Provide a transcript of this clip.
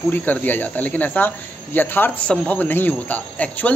पूरी कर दिया जाता है, लेकिन ऐसा यथार्थ संभव नहीं होता। एक्चुअल।